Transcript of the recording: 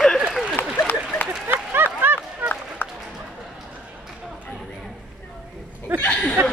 Are you ready? Okay.